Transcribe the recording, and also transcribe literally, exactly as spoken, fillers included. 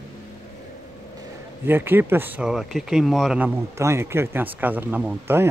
E aqui, pessoal, aqui quem mora na montanha, aqui tem as casas na montanha.